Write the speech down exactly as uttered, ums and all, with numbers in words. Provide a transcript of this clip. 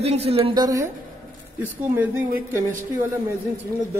Measuring cylinder है, इसको measuring एक केमिस्ट्री वाला मेजरिंग सिलेंडर।